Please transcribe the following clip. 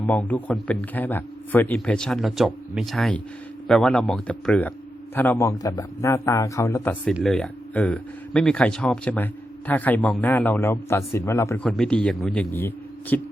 มองทุกคนเป็นแค่แบบ first impression แล้วจบไม่ใช่ แปลว่าเรามองแต่เปลือก ถ้าเรามองแต่แบบหน้าตาเขาแล้วตัดสินเลยอะ่ะ เออ ไม่มีใครชอบใช่ไหม ถ้าใครมองหน้าเราแล้วตัดสินว่าเราเป็นคนไม่ดีอย่างนู้นอย่างนี้ คิด